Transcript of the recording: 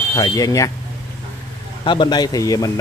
Thời gian nha. Ở bên đây thì mình.